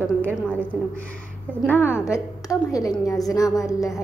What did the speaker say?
መንገድ ማለት ነው። እና በጣም ኃይለኛ ዝናብ አለ።